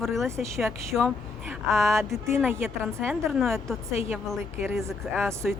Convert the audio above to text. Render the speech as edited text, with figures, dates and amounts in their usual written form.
Говорилося, що якщо дитина є трансгендерною, то це є великий ризик суїциду.